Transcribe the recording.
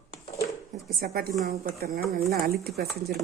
இப்போ சப்பாத்தி மாவு பத்தெல்லாம் நல்லா அழுத்தி பிசைஞ்சிருங்க.